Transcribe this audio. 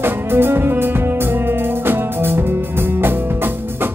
(no speech)